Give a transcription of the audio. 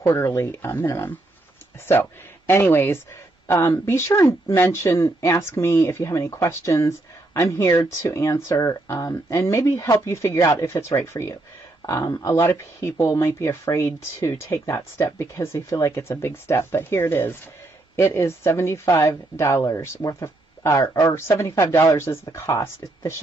Quarterly minimum. So anyways, be sure and ask me if you have any questions. I'm here to answer and maybe help you figure out if it's right for you. A lot of people might be afraid to take that step because they feel like it's a big step, but here it is. It is $75 worth of, or $75 is the cost. The